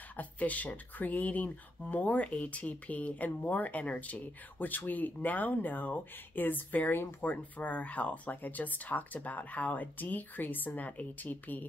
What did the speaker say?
efficient, creating more ATP and more energy, which we now know is very important for our health. Like I just talked about how a decrease in that ATP